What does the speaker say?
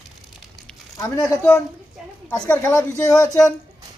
আমিনা খাতুন আজকের খেলা বিজয়ী হয়েছেন।